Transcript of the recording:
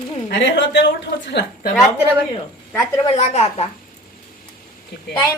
अरे रोते उठवच लागतं. रात्रभर रात्रभर जागा आता. किती? टाइम.